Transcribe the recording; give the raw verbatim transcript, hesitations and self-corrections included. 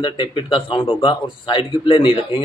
अंदर टेपिट का साउंड होगा और साइड की प्ले नहीं रखेंगे।